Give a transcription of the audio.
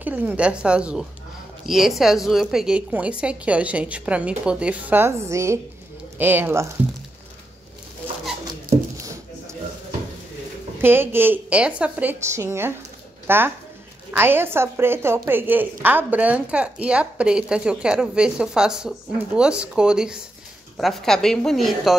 Que linda essa azul. E esse azul eu peguei com esse aqui, ó, gente, pra mim poder fazer ela. Peguei essa pretinha, tá? Aí essa preta eu peguei a branca e a preta, que eu quero ver se eu faço em duas cores pra ficar bem bonito, ó.